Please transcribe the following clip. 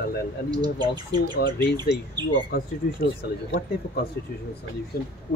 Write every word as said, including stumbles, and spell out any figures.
Land, and you have also uh, raised the issue of constitutional solution. What type of constitutional solution?